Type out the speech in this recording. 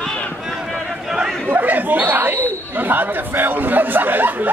You had to foul him.